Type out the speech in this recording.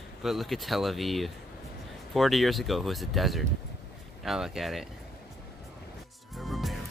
But look at Tel Aviv. 40 years ago, it was a desert. Now look at it.